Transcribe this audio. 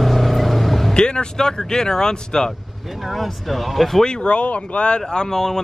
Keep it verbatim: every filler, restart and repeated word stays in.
Getting her stuck or getting her unstuck? Getting her unstuck. If we roll, I'm glad I'm the only one.